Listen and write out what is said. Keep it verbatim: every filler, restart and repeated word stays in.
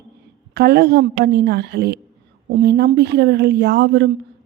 கலகம் பண்ணினார்களே. உம்மை நம்புகிறவர்கள் யாவரும்.